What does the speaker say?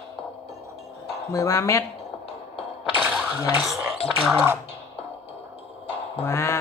13 mét. Yes, ok rồi. Wow.